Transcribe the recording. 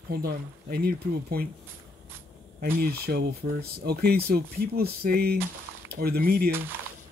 Hold on. I need to prove a point. I need a shovel first. Okay, so people say, or the media,